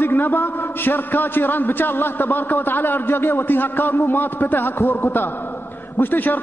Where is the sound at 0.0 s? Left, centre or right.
Left.